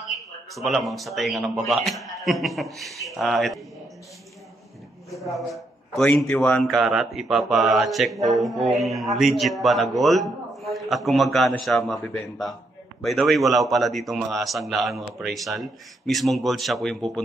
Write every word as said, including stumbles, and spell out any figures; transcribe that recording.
So malamang sa tenga ng babae. Ah, ito. twenty-one karat, ipapa-check ko kung legit ba na gold at kung magkano siya mabibenta. By the way, wala pala ditong mga sanglaan o appraisal. Mismong gold shop po yung pupunta.